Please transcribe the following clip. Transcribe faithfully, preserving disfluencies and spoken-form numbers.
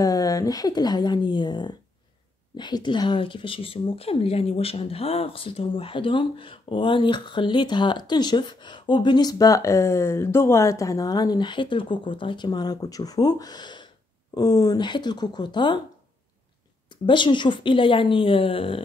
نحيت لها يعني نحيت لها كيفاش يسمو كامل يعني واش عندها، غسلتهم وحدهم وراني خليتها تنشف. وبالنسبة للدواره تاعنا راني نحيت الكوكوطه كما راكم تشوفوا، ونحيت الكوكوطه باش نشوف إلى يعني.